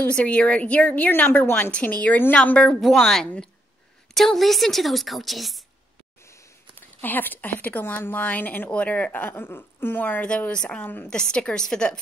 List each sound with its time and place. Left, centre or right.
0.1 s a woman's voice: left
2.8 s a woman's voice: centre
7.0 s a woman's voice: left
10.5 s a woman's voice: centre
10.8 s speech: left
11.1 s a woman's voice: centre